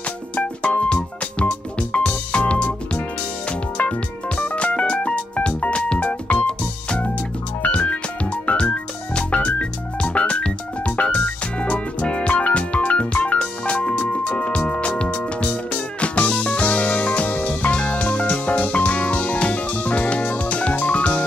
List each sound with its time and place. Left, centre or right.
0.4 s music: left
6.0 s music: left
6.4 s music: left